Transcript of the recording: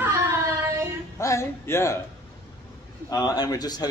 Hi. Hi. Yeah. And we're just heading.